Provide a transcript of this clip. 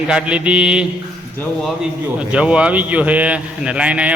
કાઢ લીધી. જવો આવી ગયો. જવો આવી ગયો છે અને લાઈન.